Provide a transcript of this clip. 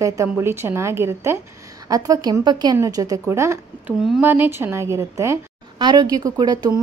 ತಂಬುಳಿ ಚೆನ್ನಾಗಿರುತ್ತೆ, ಅಥವಾ ಕೆಂಪಕ್ಕಿ ಅನ್ನೋ ಜೊತೆ ಕೂಡ ತುಂಬಾ ಚೆನ್ನಾಗಿರುತ್ತೆ. ಆರೋಗ್ಯಕ್ಕೂ ಕೂಡ ತುಂಬ.